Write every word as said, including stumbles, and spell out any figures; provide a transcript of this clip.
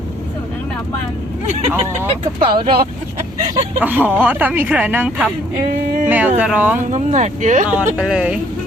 ส่งนั่งนับมัน อ๋อ กระเป๋าดอก อ๋อ ถ้ามีใครนั่งทับ แมวจะร้อง น้ำหนักเยอะ นอนไปเลย